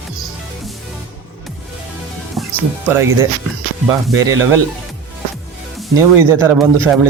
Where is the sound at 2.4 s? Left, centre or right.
Centre.